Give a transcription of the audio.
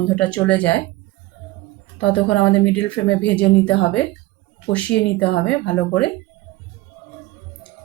গন্ধটা চলে যায় ততক্ষণ আমাদের মিডল ফ্লেমে ভেজে নিতে হবে, কষিয়ে নিতে হবে ভালো করে।